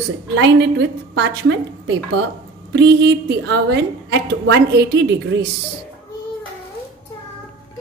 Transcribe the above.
Line it with parchment paper. Preheat the oven at 180 degrees.